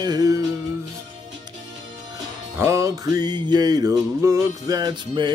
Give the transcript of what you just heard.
I'll create a look that's made.